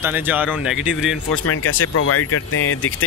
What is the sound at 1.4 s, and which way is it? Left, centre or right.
A man's voice, left.